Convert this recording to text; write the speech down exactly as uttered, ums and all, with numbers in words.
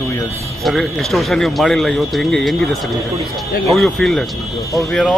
Two years. Sir, ಎಷ್ಟು ವರ್ಷ ನೀವು ಮಾಡಿಲ್ಲ, ಇವತ್ತು ಹೆಂಗೆ ಹೆಂಗಿದೆ ಸರ್ ನಿಮಗೆ? How you feel that? Oh, we are.